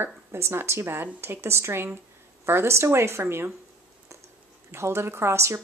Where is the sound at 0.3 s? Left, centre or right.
Right.